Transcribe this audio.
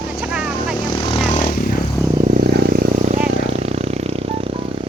At saka ang kanyang binata. Yan.